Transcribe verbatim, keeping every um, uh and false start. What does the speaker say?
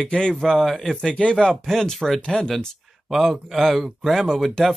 Gave uh, if they gave out pins for attendance, well, uh, Grandma would definitely.